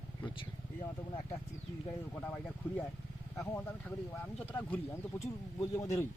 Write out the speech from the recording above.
আচ্ছা। এই আমার তো কোনো একটা পিচ গাড়ি কটা বাড়িটা ঘুরিয়ে এখন অন্তত আমি ঠাকুর, আমি যতটা ঘুরি, আমি তো প্রচুর বলির মধ্যে রই।